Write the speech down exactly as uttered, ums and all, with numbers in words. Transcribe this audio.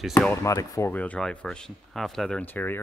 Is the automatic four-wheel drive version, half leather interior.